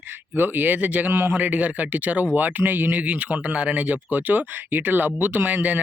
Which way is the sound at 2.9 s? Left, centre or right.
Right.